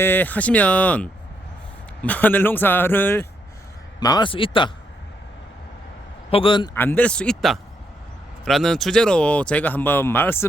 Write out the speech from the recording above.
하시면 마늘 농사를 망할 수 있다, 혹은 안 될 수 있다 라는 주제로 제가 한번 말씀.